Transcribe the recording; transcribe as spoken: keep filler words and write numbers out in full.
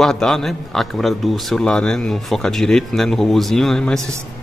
Guardar, né, a câmera do celular, né, não foca direito, né, no robozinho, né, mas vocês